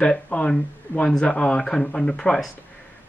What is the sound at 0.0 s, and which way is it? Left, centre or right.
Speech, left.